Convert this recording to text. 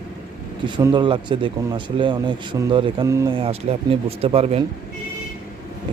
কি সুন্দর লাগছে দেখুন, আসলে অনেক সুন্দর। এখানে আসলে আপনি বুঝতে পারবেন।